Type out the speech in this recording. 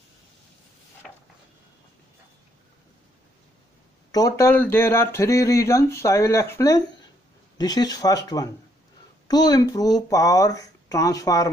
Total there are three reasons I will explain. This is first one, to improve power transfer.